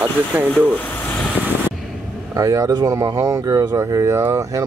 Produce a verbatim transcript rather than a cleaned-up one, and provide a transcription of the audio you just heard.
I just can't do it. All right, y'all, this is one of my homegirls right here, y'all. Hannah.